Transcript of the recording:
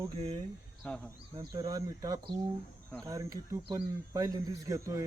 घे. हा हा नंतर आम्ही टाकू. कारण की तू पण पहिल्यांदाच घेतोय.